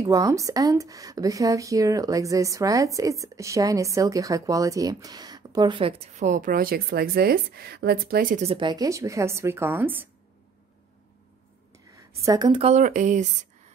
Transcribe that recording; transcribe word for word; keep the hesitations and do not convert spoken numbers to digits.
Grams, and we have here like this threads. It's shiny, silky, high quality, perfect for projects like this. Let's place it to the package. We have three cones. Second color is